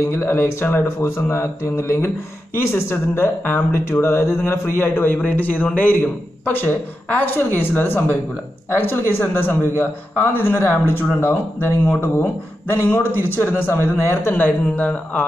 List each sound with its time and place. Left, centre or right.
0.1 s a man's voice: left
14.3 s speech: left